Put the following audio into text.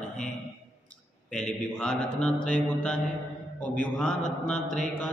है। पहले व्यवहार रत्नात्रय होता है और व्यवहार रत्नात्रय का